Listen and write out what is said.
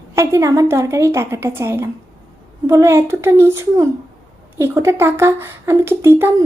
একদিন আমার দরকারি টাকাটা চাইলাম, বললো এতটা নিচ মন, এ কটা টাকা আমি কি দিতাম?